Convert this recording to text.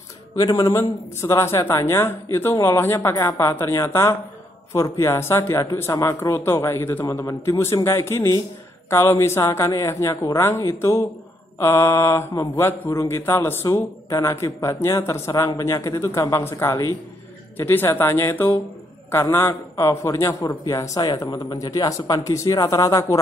Oke teman-teman, setelah saya tanya itu ngelolohnya pakai apa? Ternyata fur biasa diaduk sama kroto kayak gitu teman-teman. Di musim kayak gini, kalau misalkan EF-nya kurang itu membuat burung kita lesu dan akibatnya terserang penyakit itu gampang sekali. Jadi saya tanya itu karena furnya fur biasa ya teman-teman. Jadi asupan gizi rata-rata kurang.